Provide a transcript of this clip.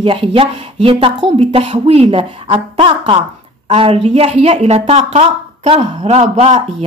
الرياحية هي تقوم بتحويل الطاقة الرياحية إلى طاقة كهربائية.